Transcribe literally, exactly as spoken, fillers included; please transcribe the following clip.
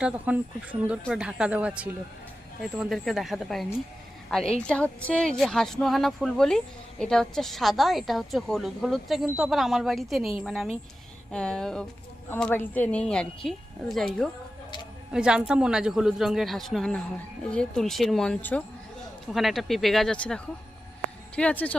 তখন খুব সুন্দর করে ঢাকা দেওয়া ছিল, তাই তোমাদেরকে দেখাতে পারিনি। আর এইটা হচ্ছে এই যে হাসনুহানা ফুল বলি, এটা হচ্ছে সাদা, এটা হচ্ছে হলুদ। হলুদটা কিন্তু আবার আমার বাড়িতে নেই, মানে আমি আমার বাড়িতে নেই আর কি। যাই হোক, আমি জানতামও না যে হলুদ রঙের হাসনুহানা হয়। এই যে তুলসীর মঞ্চ, ওখানে একটা পেঁপে গাছ আছে দেখো। ঠিক আছে।